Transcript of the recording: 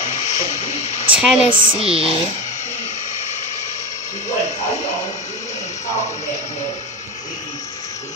Tennessee.